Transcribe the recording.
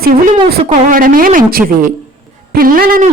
చెవులు మూసుకోవడమే మంచిది. పిల్లలను.